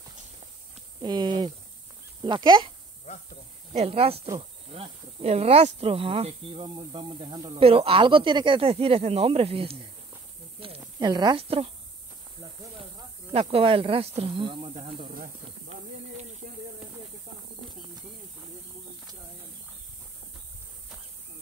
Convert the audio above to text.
¿La qué? Rastro. El rastro. El rastro, ajá. Aquí vamos dejando los Pero algo tiene que decir ese nombre, fíjese. El rastro. La cueva del rastro. La cueva del rastro. Ajá. Vamos dejando rastro.